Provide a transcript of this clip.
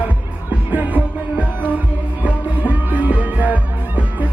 แค่คนไม่รักเราจริงคงไม่ทิ้งไปอย่างนั้น